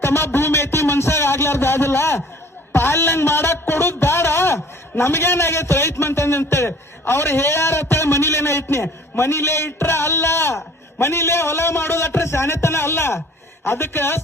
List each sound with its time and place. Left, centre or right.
0.0 s speech: left
0.3 s a sound: left
2.7 s a man's voice: left